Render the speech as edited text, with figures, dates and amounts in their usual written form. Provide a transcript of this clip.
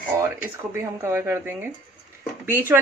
और इसको भी हम कवर कर देंगे। बीच वाले।